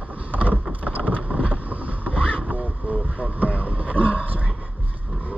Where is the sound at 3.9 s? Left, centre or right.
Left.